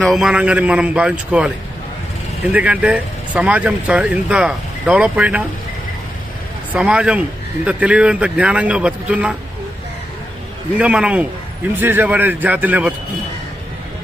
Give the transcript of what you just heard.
అవమానంగానే మనం భావించుకోవాలి. ఎందుకంటే సమాజం ఇంత డెవలప్ అయినా, సమాజం ఇంత తెలివి, ఇంత జ్ఞానంగా బతుకుతున్నా, ఇంకా మనము హింసించబడే జాతినే బతుకుతున్నాం.